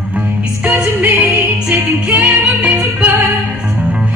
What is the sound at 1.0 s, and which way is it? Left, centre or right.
Music, right.